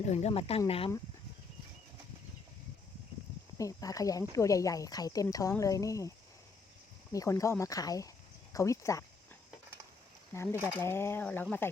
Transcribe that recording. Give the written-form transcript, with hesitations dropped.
อื่นก็มาตั้งน้ำ นี่ปลาขยงตัวใหญ่ๆ ไข่เต็มท้องเลยนี่ มีคนเขาเอามาขายเขาวิจัก น้ำเดือดแล้ว เราก็มาใส่